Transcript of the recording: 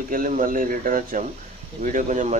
వెళ్ళి మళ్ళీ రిటర్న్ వచ్చాము. వీడియో కొంచెం.